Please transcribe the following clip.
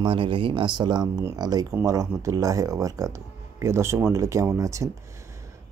রহিম। আসসালামু আলাইকুম রহমতুল্লাহ ওবরকাতু। প্রিয় দর্শক মণ্ডলী, কেমন আছেন?